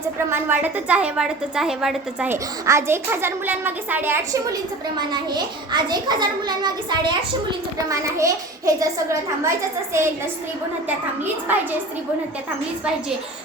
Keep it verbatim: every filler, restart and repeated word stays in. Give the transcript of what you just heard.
प्रमाण वाढतच आहे, वाढतच आहे, वाढतच आहे. आज एक हजार मुलांमागे साडेआठशे मुलींचं प्रमाण आहे. आज एक हजार मुलांमागे साडेआठशे मुलींचं प्रमाण आहे. हे जर सगळं थांबवायचंच असेल तर स्त्री हत्या थांबलीच पाहिजे, स्त्री हत्या थांबलीच पाहिजे.